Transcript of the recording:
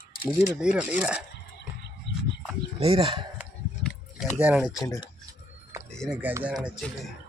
లేరా లేరా లేరా లేరా, గజానన్ వచ్చిండు. లేరా, గజానన్ వచ్చిండు.